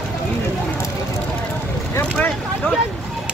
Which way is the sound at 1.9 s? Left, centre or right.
Left.